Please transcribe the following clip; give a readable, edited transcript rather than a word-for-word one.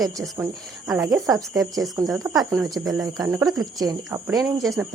చేసుకోండి. అలాగే సబ్స్క్రైబ్ చేసుకున్న తర్వాత పక్కన వచ్చే బెల్ ఐకాన్ని కూడా క్లిక్ చేయండి. అప్పుడే నేను చేసిన